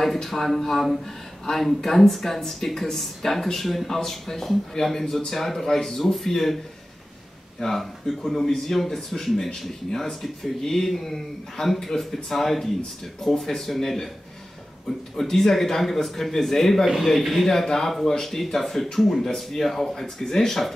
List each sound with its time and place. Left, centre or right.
0.0 s speech: centre
7.6 s speech: centre
9.8 s speech: centre
10.2 s speech: centre
15.1 s speech: centre
17.5 s speech: centre